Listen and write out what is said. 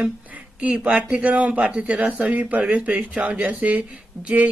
कि पाठ्यक्रम और पाठ्यचर्या सभी प्रवेश परीक्षाओं जैसे